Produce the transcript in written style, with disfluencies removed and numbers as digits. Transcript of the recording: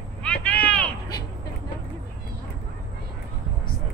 Back down!